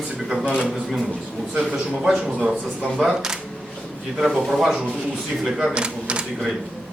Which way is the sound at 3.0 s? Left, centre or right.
Centre.